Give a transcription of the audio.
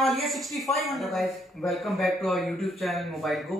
वाली है 6500। Guys, welcome back to our YouTube channel Mobile Go.